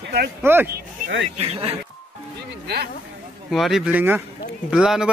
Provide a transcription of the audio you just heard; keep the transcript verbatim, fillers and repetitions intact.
Oi. Wari blinga. Blano.